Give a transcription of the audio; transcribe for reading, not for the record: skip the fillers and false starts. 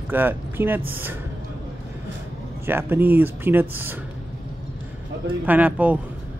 Got peanuts, Japanese peanuts, pineapple.